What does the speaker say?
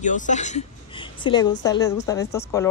Si les gustan estos colores.